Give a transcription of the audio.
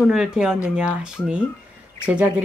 손을 대었느냐 하시니 제자들이.